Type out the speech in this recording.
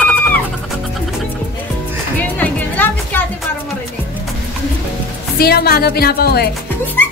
Game na, game. Lapit ka ate para marinig. Sino maaga pinapauwi?